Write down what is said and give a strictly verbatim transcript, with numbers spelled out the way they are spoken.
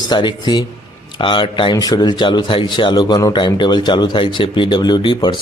તારીખથી આ time schedule ચાલુ થાય છે. આ લોકોનું ટાઈમ ટેબલ ચાલુ થાય છે. પીડબ્લ્યુડી.